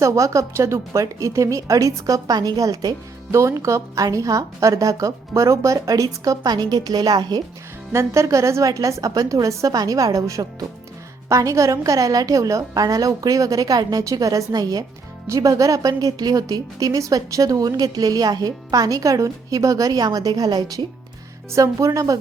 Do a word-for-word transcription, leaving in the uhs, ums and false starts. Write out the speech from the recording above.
सव्वा कपच्या दुप्पट इथे मी अडीच कप पाणी घालते. दोन कप आणि हा अर्धा कप, बरोबर अडीच कप पाणी घेतलेला आहे. नंतर गरज वाटल्यास आपण थोडंसं पाणी वाढवू शकतो. पाणी गरम करायला ठेवलं, पाण्याला उकळी वगैरे काढण्याची गरज नाही आहे. जी भगर आपण घेतली होती ती मी स्वच्छ धुवून घेतलेली आहे. पाणी काढून ही भगर यामध्ये घालायची. संपूर्ण भगर.